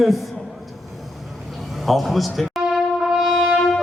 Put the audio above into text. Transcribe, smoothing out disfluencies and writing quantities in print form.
Halkımız tek.